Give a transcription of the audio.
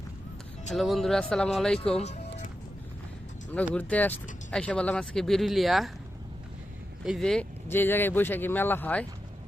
Hello বন্ধুরা, আসসালামু আলাইকুম। আমরা ঘুরতে আইসা বললাম আজকে বিরুলিয়া, এই যে যে জায়গায় বৈশাখী মেলা হয়।